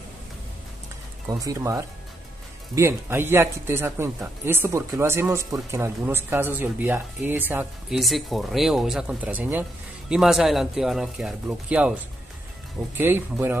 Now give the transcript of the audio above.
Confirmar. Bien, ahí ya quité esa cuenta. ¿Esto por qué lo hacemos? Porque en algunos casos se olvida ese correo o esa contraseña y más adelante van a quedar bloqueados. Ok, bueno.